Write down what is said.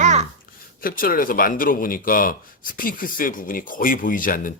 캡처를 해서 만들어 보니까 스핑크스의 부분이 거의 보이지 않는.